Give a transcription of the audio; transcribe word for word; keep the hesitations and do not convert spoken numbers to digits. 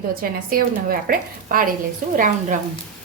છે અને સેવને હવે આપણે પાડી લઈશું રાઉન્ડ રાઉન્ડ.